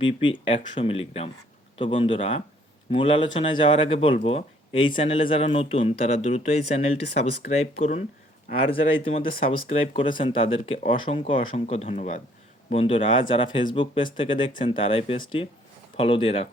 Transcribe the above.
BP 100 milligram. তো বন্ধুরা, মূল আলোচনায় যাওয়ার আগে বলবো, এই চ্যানেলে যারা নতুন তারা দ্রুত এই চ্যানেলটি সাবস্ক্রাইব করুন, আর যারা ইতিমধ্যে সাবস্ক্রাইব করেছেন তাদেরকে অসংখ্য অসংখ্য ধন্যবাদ। বন্ধুরা, যারা ফেসবুক পেজ থেকে দেখছেন তারাই পেজটি ফলো দিয়ে রাখুন।